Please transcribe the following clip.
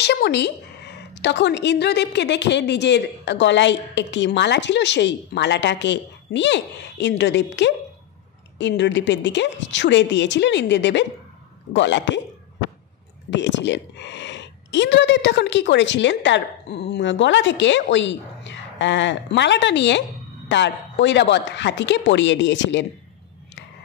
মুনি তখন ইন্দ্রদেবকে দেখে নিজের গলায় একটি মালা ছিল, সেই মালাটাকে নিয়ে ইন্দ্রদেবের দিকে ছুঁড়ে দিয়েছিলেন, ইন্দ্রদেবের গলাতে দিয়েছিলেন। ইন্দ্রদেব তখন কি করেছিলেন, তার গলা থেকে ওই মালাটা নিয়ে তার ঐরাবত হাতিকে পরিয়ে দিয়েছিলেন।